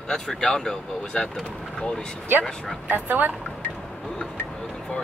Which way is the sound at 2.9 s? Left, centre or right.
Right.